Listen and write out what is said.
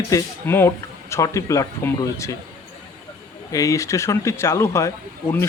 এতে মোট 6টি প্ল্যাটফর্ম রয়েছে। এই স্টেশনটি চালু হয় 1900।